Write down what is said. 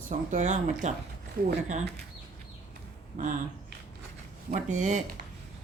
สองตัวล่างมาจับคู่นะคะ มางวดนี้